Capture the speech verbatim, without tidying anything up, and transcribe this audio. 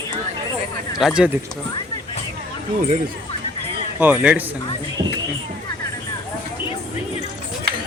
ರಾಜ್ಯಾಧ್ಯಕ್ಷರು. ಹ್ಞೂ, ಲೇಡೀಸ್. ಓ, ಲೇಡೀಸ್ ಸಂಘ.